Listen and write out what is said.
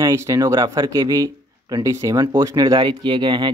Stenographer के भी 27 post निर्धारित किए गए हैं।